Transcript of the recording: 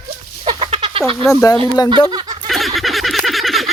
Tangina, ang daming langgam.